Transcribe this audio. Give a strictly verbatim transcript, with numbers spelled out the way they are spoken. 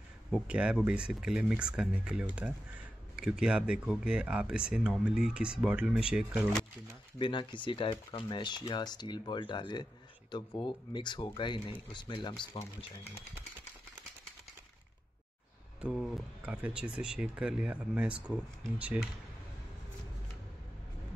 वो क्या है, वो बेसिक के लिए मिक्स करने के लिए होता है, क्योंकि आप देखोगे आप इसे नॉर्मली किसी बॉटल में शेक करोगे बिना बिना किसी टाइप का मैश या स्टील बॉल डाले तो वो मिक्स होगा ही नहीं, उसमें लम्प्स फॉर्म हो जाएंगे। तो काफ़ी अच्छे से शेक कर लिया। अब मैं इसको नीचे।